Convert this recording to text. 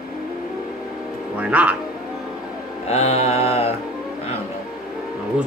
Why not? I don't know. Well, who's